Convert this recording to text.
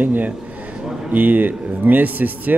И вместе с тем.